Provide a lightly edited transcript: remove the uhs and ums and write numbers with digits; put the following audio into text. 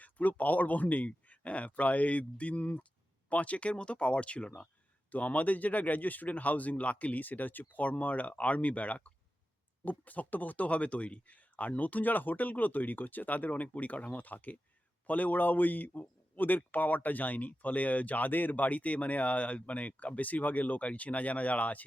পুরো পাওয়ার বন্ডিং। হ্যাঁ, প্রায় দিন ৫ একের মতো পাওয়ার ছিল না। তো আমাদের যেটা graduate student housing luckily সেটা হচ্ছে former army barrack. খুব শক্তপোক্তভাবে তৈরি। আর নতুন যারা হোটেলগুলো তৈরি করছে তাদের অনেক পরিকাঠামো থাকে। ফলে ওরা ওদের পাওয়ারটা যায়নি। ফলে যাদের বাড়িতে মানে বেশিরভাগের লোক আরকি চেনা জানা যারা আছে।